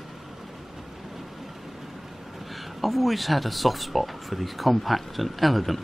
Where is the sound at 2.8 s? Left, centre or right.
Centre.